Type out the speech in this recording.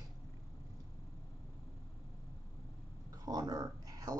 Connor Hellebuyck.